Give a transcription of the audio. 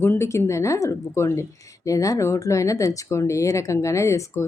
గుండు కిందైనా రుబ్బుకోండి, లేదా రోట్లో అయినా దంచుకోండి. ఏ రకంగానే చేసుకోవచ్చు.